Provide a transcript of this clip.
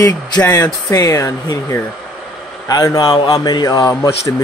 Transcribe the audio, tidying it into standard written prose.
Big giant fan in here. I don't know how many much the